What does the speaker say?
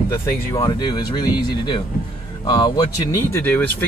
the things you want to do is really easy to do. What you need to do is figure